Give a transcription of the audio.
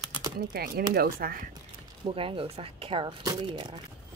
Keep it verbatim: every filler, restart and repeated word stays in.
Ini kayak ini nggak usah, bukanya nggak usah carefully ya.